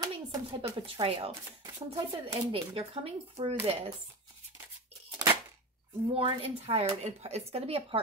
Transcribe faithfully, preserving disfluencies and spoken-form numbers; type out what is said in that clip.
Some type of betrayal, some type of ending. You're coming through this worn and tired. It's gonna be a part.